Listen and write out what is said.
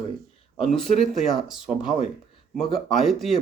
अनुसरे तया स्वभावे मग आयतीये.